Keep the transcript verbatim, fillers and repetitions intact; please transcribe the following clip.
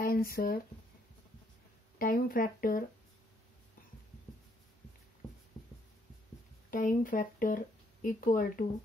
Answer, time factor time factor equal to.